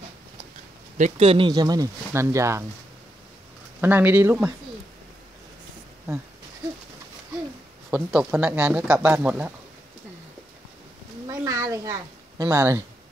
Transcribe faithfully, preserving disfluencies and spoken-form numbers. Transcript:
เบเกอร์นี่ใช่ไหมนี่ นันยาง มานั่งดีๆลุกมา ฝนตกพนักงานก็กลับบ้านหมดแล้ว ไม่มาเลยค่ะ ไม่มาเลย